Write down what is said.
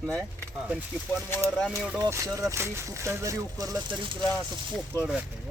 नाही, पण किपांमुळे रान एवढं अक्षर राहतं, कुठं जरी उकरलं तरी रान असं पोकळ राहतं.